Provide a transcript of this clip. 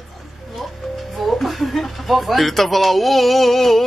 Vou. Ele tava lá, ô, ô, ô,